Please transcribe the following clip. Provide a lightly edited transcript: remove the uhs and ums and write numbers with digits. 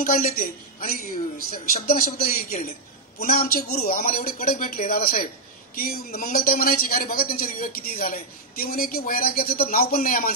काढले ते आणि शब्द ना शब्द हे केलेले. पुन्हा आमचे गुरु आम्हाला एवढे कडक भेटले दादासाहेब की मंगलताई म्हणायचे की अरे बघा त्यांचे विवेक किती झालाय. ते म्हणे की वैराग्याचं तर नाव पण नाही या माणसाचं.